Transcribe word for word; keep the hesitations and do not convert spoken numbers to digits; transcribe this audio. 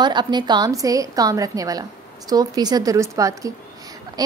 और अपने काम से काम रखने वाला। सौ फीसद दुरुस्त बात की।